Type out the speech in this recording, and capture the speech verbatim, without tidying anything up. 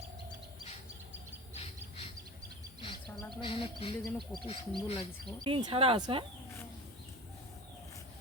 চালাগুলো এখানে তুললে যেন কত সুন্দর লাগছে। দিন ছাড়া আসো, হ্যাঁ?